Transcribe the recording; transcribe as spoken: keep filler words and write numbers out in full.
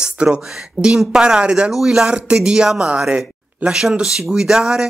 Di imparare da lui l'arte di amare, lasciandosi guidare.